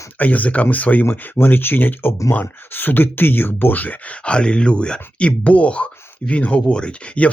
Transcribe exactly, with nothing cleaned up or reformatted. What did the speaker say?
А язиками своїми вони чинять обман. Суди ти їх, Боже. Галілюя. І Бог, Він говорить: я.